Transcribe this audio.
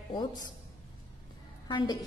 Oats. And